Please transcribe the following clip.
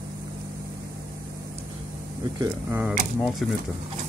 Okay, multimeter.